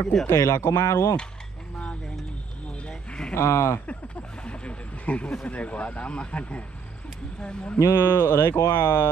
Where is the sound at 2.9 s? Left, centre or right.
Left.